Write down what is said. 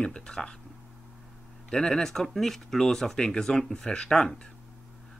Betrachten. Denn es kommt nicht bloß auf den gesunden Verstand.